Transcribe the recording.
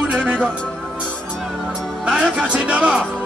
Emigo naye kati ndaba.